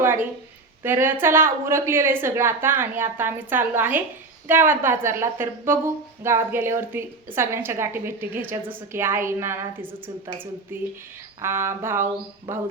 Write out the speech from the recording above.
वाडी. तर चला, उरकलेलं आहे सगळं आता आणि आता आम्ही चाललो आहे गावात बाजारला. तर बघू गावात गेल्यावरती सगळ्यांच्या गाठी भेटी घ्यायच्या, जसं की आई, नाना, तिचं चुलता चुलती, भाऊ भाऊ.